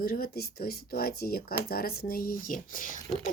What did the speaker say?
Вирватися з тої ситуації, яка зараз в неї є. Ну,